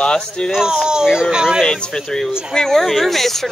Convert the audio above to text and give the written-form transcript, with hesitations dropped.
Law students, we were roommates for 3 weeks. We were roommates for